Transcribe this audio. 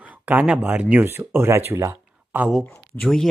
Kanabar news, Rajula. આવો જોઈએ.